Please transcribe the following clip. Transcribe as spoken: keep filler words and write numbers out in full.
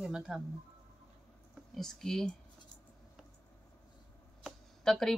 मैं थामने इसकी तकरीबन।